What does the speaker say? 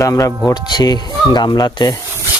আমরা ভরছি গামলাতে।